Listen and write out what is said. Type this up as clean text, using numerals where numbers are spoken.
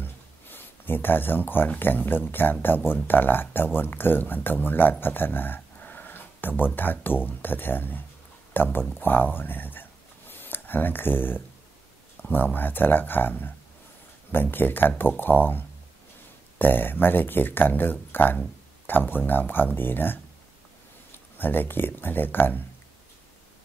มีท่าสองคอนแก่งเลิงจานตำบลตลาดตำบลเกิ้งตำบลลาดพัฒนา ตำบลท่าตูมแถวๆนี้ ตำบลขวาวเนี่ย อันนั้นคือ เมืองมหาสารคามนะ เป็นเขตการปกครอง แต่ไม่ได้กีดกันเรื่องการทำคุณงามความดีนะ ไม่ได้กีดไม่ได้กัน